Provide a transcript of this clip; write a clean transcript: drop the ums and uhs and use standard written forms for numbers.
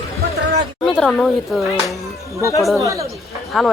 मित्रांनो, इथं बोकड हलवा.